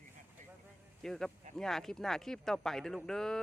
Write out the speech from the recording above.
เจอกับย่าคลิปหน้าคลิปต่อไปเด้อลูกเด้